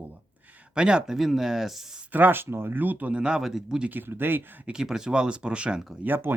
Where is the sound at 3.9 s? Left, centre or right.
Right.